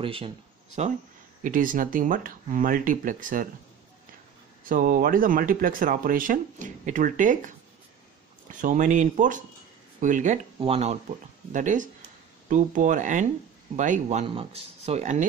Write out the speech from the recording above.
Operation. So it is nothing but multiplexer. So what is the multiplexer operation? It will take so many inputs, we will get one output, that is 2 power n by 1 mux. So n